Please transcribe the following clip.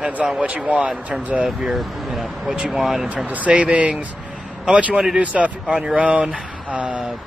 Depends on what you want in terms of your, what you want in terms of savings, how much you want to do stuff on your own.